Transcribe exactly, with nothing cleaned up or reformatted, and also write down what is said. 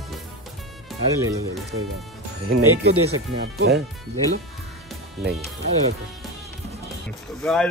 अरे ले लो ले लो, कोई बात नहीं, एक तो दे सकते हैं आपको, ले लो। नहीं अरे रखो। तो गाइस।